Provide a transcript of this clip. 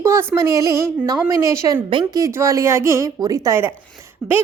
Boss ಮನೆಯಲ್ಲಿ nomination ಬೆಂಕಿ ಜ್ವಾಲೆಯಾಗಿ ಉರಿತಾ ಇದೆ. ಬಿಗ್.